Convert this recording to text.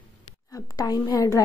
अब टाइम है ड्राई।